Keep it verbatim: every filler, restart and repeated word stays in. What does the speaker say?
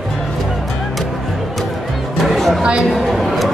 Hej.